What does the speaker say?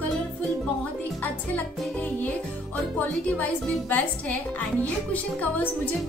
Colourful बहुत ही अच्छे लगते हैं ये और क्वालिटी वाइज भी बेस्ट है। एंड ये कुशन कवर्स मुझे